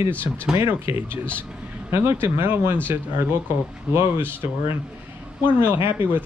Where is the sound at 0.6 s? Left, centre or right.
Right.